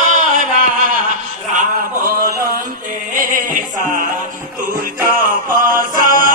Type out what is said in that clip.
ରା ବୋଲନ୍ତେ ସା ତୁର୍କ।